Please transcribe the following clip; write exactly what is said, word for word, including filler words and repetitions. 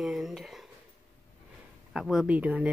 And I will be doing this.